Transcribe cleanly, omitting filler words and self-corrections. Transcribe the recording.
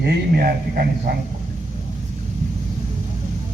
हेही मी या ठिकाणी सांगतो.